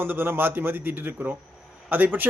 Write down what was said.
வந்து பார்த்தீங்கன்னா மாற்றி மாற்றி திட்டிட்டு இருக்கிறோம். அதை பற்றி.